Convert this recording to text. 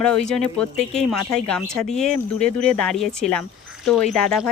আমরা ওই জন্য প্রত্যেকেই মাথায় গামছা দিয়ে দূরে দূরে দাঁড়িয়েছিলাম। তো ওই দাদাভাই।